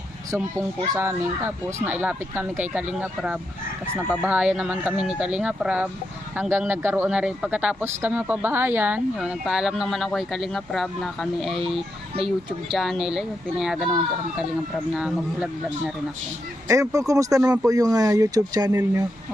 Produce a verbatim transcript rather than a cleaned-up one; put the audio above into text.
Sumpong po sa amin. Tapos nailapit kami kay Kalingap Rab. Tapos napabahayan naman kami ni Kalingap Rab. Hanggang nagkaroon na rin. Pagkatapos kami mapabahayan, yun, nagpaalam naman ako kay Kalingap Rab na kami ay may YouTube channel. Ayun, pinayagan naman po kami Kalingap Rab na mag-vlog-vlog na rin ako. Ayun po, kumusta naman po yung ah, YouTube channel nyo?